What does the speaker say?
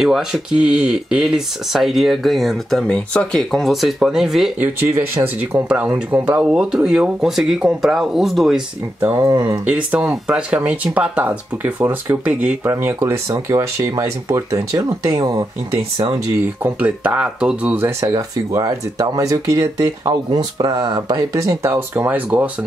Eu acho que eles sairiam ganhando também. Só que, como vocês podem ver, eu tive a chance de comprar um, de comprar o outro, e eu consegui comprar os dois. Então, eles estão praticamente empatados, porque foram os que eu peguei para minha coleção que eu achei mais importante. Eu não tenho intenção de completar todos os SH Figuarts e tal, mas eu queria ter alguns para representar os que eu mais gosto.